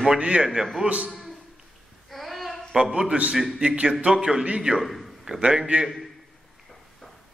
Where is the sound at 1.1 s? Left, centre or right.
Centre.